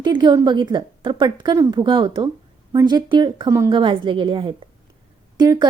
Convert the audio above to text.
घेऊन बघितलं तर पटकन भुगा होतो, म्हणजे तीळ खमंग भाजले गेले आहेत. तीळ.